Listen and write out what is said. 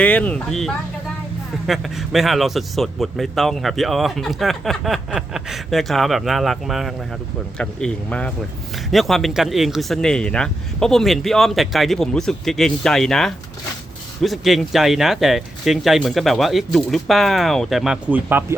นพี่ บ้างก็ได้ค่ะ ไม่หาเราสดๆบทไม่ต้องค่ะพี่อ้อม แม่ค้าแบบน่ารักมากนะฮะทุกคนกันเองมากเลย เนี่ยความเป็นกันเองคือเสน่ห์นะ เพราะผมเห็นพี่อ้อมแต่ไกลที่ผมรู้สึกเกรงใจนะ รู้สึกเกรงใจนะ แต่เกรงใจเหมือนกับแบบว่าเอ๊ะดุหรือเปล่าแต่มาคุยปั๊บพี่